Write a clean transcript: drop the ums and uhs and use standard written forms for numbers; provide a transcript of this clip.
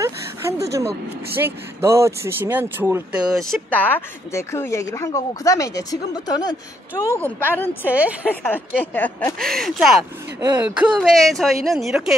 한두 주먹씩 넣어주시면 좋을 듯 싶다. 이제 그 얘기를 한 거고, 그 다음에 이제 지금부터는 조금 빠른 채 갈게요. 자, 그 외에 저희는 이렇게.